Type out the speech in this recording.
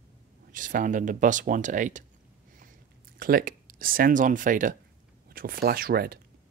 which is found under bus 1 to 8. Click Senzon Fader, which will flash red.